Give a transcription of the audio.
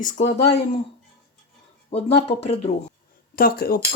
І складаємо одна попри другу. Так.